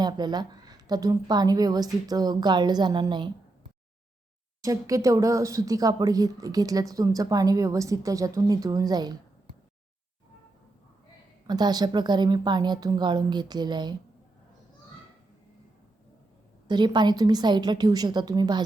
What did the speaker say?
आपल्याला, त्यातून पाणी व्यवस्थित गाळलं जाणार नाही. शक्य तेवढं सुती कापड घेतलं तर तुमचं पाणी व्यवस्थित त्याच्यातून नितळून जाईल. आता अशा प्रकारे मी पाणी यातून गाळून घेतलेलं आहे. तर हे पाणी तुम्ही साईडला ठेवू शकता. तुम्ही भाजी.